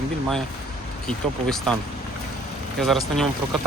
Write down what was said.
Автомобіль має такий топовий стан. Я зараз на ньому прокатаю.